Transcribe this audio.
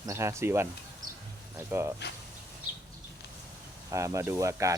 นะฮะ4 วัน แล้วก็ พามาดูอาการ